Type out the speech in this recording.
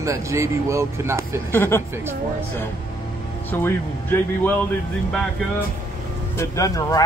That JB Weld could not finish and fix for us. So we JB welded him back up. It doesn't.